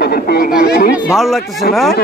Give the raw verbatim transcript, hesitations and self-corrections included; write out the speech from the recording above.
ভালো লাগতেছে না?